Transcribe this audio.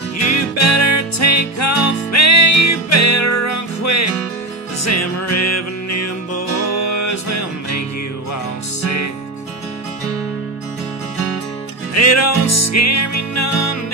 You better take off, man, you better run quick, 'cause them revenue boys will make you all sick. They don't scare me none.